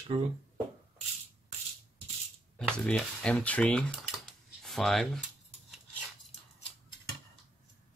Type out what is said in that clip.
Screw. Has to be M3 5.